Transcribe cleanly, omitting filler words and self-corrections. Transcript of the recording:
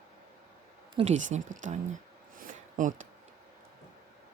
Ну, різні питання. От.